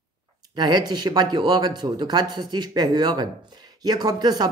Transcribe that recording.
Da hält sich jemand die Ohren zu. Du kannst es nicht mehr hören. Hier kommt es.